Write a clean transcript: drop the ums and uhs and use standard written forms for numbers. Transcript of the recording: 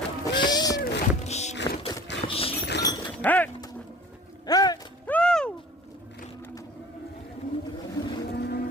Hey! Hey! Woo!